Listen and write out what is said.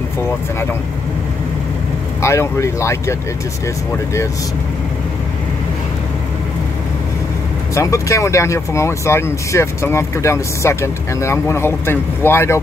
And forth, and I don't really like it. It just is what it is. So I'm gonna put the camera down here for a moment so I can shift. So I'm gonna have to go down to second, and then I'm gonna hold the thing wide open.